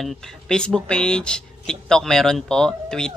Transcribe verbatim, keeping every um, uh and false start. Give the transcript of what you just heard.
Facebook page, TikTok meron po, Twitter.